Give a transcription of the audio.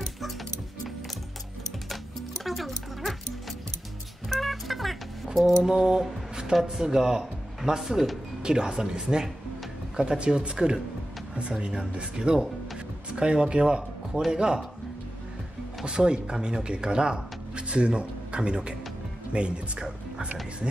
この2つがまっすぐ切るハサミですね。形を作るハサミなんですけど、使い分けはこれが細い髪の毛から普通の髪の毛メインで使うハサミですね。